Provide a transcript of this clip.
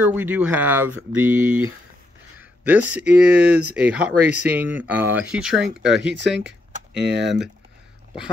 Here we do have this is a Hot Racing heatsink, and behind